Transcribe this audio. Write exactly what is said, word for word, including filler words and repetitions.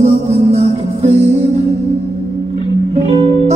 Something I can feel.